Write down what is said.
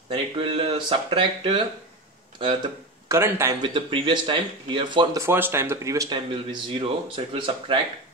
Then it will subtract the current time with the previous time. Here for the first time the previous time will be 0, so it will subtract.